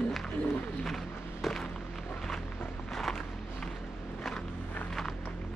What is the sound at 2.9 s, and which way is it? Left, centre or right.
Walk, centre.